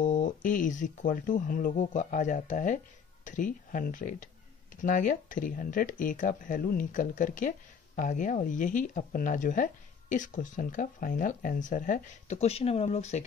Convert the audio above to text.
A is equal to हम लोगों को आ जाता है 300। कितना आ गया? 300। ए का वैल्यू निकल करके आ गया और यही अपना जो है इस क्वेश्चन का फाइनल आंसर है। तो क्वेश्चन नंबर हम लोग सेकंड।